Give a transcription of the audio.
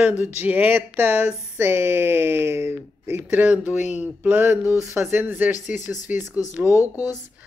Dietas, entrando em planos, fazendo exercícios físicos loucos.